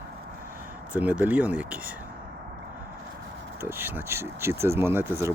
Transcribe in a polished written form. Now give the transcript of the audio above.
Це медальйон якийсь. Точно. Чи це з монети зроблено?